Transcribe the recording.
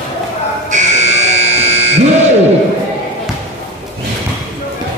Go!